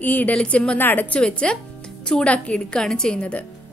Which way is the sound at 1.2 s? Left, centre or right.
Centre.